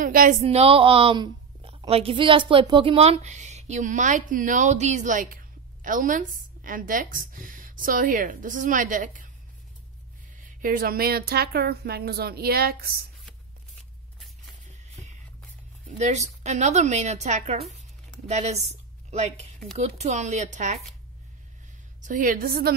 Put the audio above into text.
You guys know, like if you guys play Pokemon, you might know these like elements and decks. So here, this is my deck. Here's our main attacker, Magnezone EX. There's another main attacker that is like good to only attack. So here, this is the